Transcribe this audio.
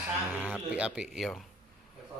Apik-apik yo.